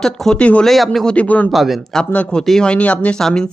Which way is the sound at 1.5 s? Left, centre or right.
Centre.